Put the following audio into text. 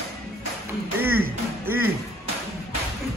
E, E.